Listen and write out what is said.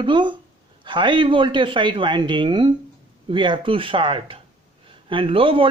Do? High voltage side winding we have to short and low voltage.